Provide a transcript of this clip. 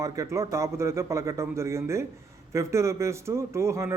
మార్కెట్లో టాప్ ధర అయితే పలకటం జరిగింది. ₹50 to 200.